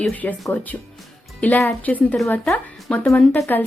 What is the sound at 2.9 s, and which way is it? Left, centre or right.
Speech, centre.